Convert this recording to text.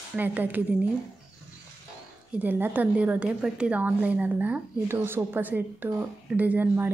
ನೇತಾಕಿದ್ದೀನಿ. ಇದೆಲ್ಲ ತಂದಿರೋದೇ, ಬಟ್ ಇದು ಆನ್ಲೈನಲ್ಲ, ಇದು sofa set design ಮಾಡಿ.